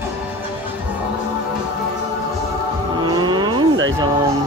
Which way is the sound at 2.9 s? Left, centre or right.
Centre.